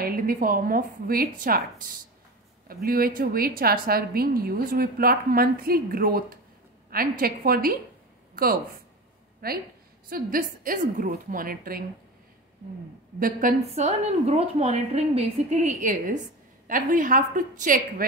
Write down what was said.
In the form of weight charts. WHO weight charts are being used. We plot monthly growth and check for the curve, right? So this is growth monitoring. The concern in growth monitoring basically is that we have to check